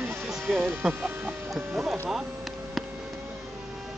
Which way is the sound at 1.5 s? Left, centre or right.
Centre.